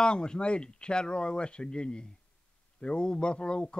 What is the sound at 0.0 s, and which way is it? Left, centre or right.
A man's voice, left.